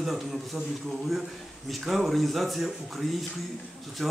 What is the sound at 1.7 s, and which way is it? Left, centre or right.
Speech, centre.